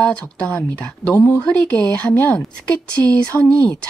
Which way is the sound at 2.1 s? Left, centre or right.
Left.